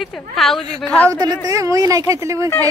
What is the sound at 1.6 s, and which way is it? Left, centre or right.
Speech, right.